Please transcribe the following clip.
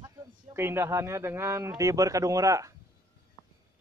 Keindahannya dengan Tiber Kadungora.